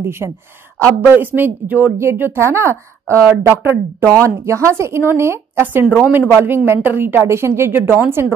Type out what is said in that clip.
अब इसमें जो ये जो था ना डॉक्टर डॉन, यहां से इन्होंने syndrome involving mental retardation, ये जो डॉन सिंड्रोम।